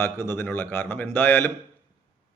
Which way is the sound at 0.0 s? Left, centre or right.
Left.